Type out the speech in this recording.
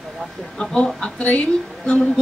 അപ്പോൾ അത്രയും നമുക്ക്.